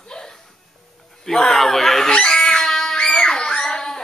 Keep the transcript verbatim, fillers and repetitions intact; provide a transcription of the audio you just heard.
邊個教佢嘅呢啲？